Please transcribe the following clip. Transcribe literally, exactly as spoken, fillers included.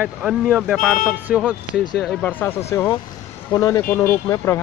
अन्य व्यापार सब सेहो छै से एहि वर्षासँ सेहो कोनो ने कोनो रूपमे प्रभाव।